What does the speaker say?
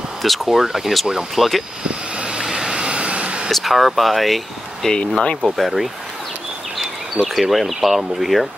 This cord, I can just always unplug it. It's powered by a 9-volt battery located right on the bottom over here.